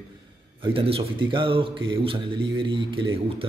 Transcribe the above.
Habitantes sofisticados que usan el delivery, que les gusta.